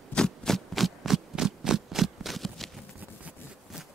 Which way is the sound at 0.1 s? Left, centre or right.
Centre.